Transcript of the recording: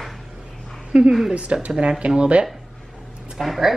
They stuck to the napkin a little bit. It's kind of gross.